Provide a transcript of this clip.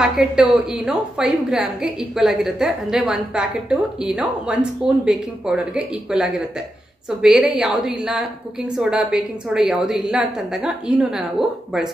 Packet Eno 5 ಗ್ರಾಮ್ಗೆ equal ಆಗಿರುತ್ತೆ. ಅಂದರೆ ಒಂದು packet Eno 1 spoon baking ಪೌಡರ್ಗೆ equal ಆಗಿರುತ್ತೆ. ಸೊ ಬೇರೆ ಯಾವುದು ಇಲ್ಲ, cooking soda, baking soda ಯಾವುದು ಇಲ್ಲ ಅಂತಂದಾಗ ಈನೋನ ನಾವು ಬಳಸ್ಕೋಬೋದು.